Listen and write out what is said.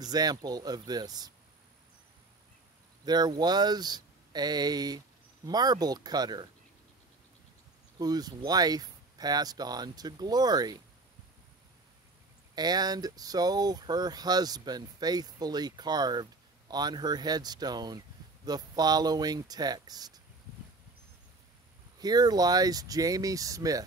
Example of this. There was a marble cutter whose wife passed on to glory. And so her husband faithfully carved on her headstone the following text. Here lies Jamie Smith.